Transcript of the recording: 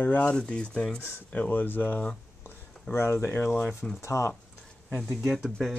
I routed these things, it was I routed the airline from the top, and to get the bag.